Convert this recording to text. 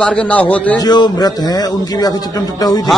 के ना होते। जो मृत हैं उनकी भी आखिर चिपटम चिपटा हुई थी।